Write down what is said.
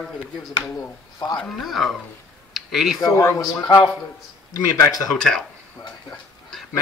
It gives them a little fire. No. 84 Go home with some confidence. You mean back to the hotel? Right.